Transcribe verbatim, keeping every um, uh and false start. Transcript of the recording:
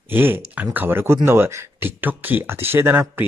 ඒ අන් කවරකුත් නොව ටික්ටොක් හි අතිශය ජනප්‍රිය.